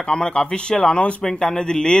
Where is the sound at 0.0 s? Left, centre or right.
Left.